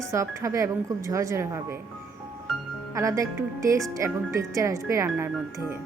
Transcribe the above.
Soft হবে এবং খুব ঝরঝরে হবে। আলাদা একটু টেস্ট এবং টেক্সচার আসবে রান্নার মধ্যে।